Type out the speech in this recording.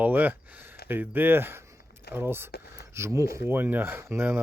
Але йде розжмухування не на.